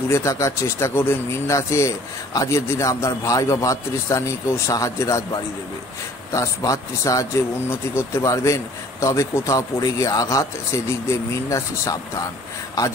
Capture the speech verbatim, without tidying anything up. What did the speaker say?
দূরে থাকার চেষ্টা করবেন। মীন রাশি, আজকের দিনে আপনার ভাই বা ভাতৃস্থানীয় কেউ সাহায্যের হাত বাড়িয়ে দেবে, তার ভাতৃ সাহায্যে উন্নতি করতে পারবেন। তবে কোথাও পড়ে গিয়ে আঘাত, সেদিক দিয়ে মীন রাশি সাবধান। আজ।